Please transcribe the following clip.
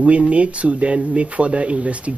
We need to then make further investigation.